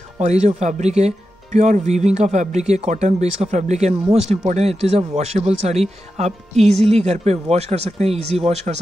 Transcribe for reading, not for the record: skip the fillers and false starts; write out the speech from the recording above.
और ये जो फैब्रिक है प्योर वीविंग का फैब्रिक है, कॉटन बेस का फैब्रिक है and most important it is a washable sari. आप इजीली घर पे वॉश कर सकते हैं, ईजी वॉश कर सकते हैं।